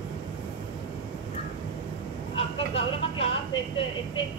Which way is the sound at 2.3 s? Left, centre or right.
Left.